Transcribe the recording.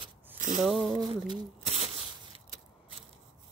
Slowly.